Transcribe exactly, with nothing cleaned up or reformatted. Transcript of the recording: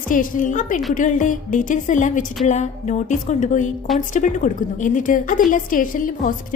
സ്റ്റേഷനിൽ ആ പെൺകുട്ടികളുടെ ഡീറ്റെയിൽസ് എല്ലാം വെച്ചിട്ടുള്ള നോട്ടീസ് കൊണ്ടുപോയി കോൺസ്റ്റബിളിന് കൊടുക്കുന്നു. എന്നിട്ട് അതെല്ലാം സ്റ്റേഷനിലും ഹോസ്പിറ്റലിലും.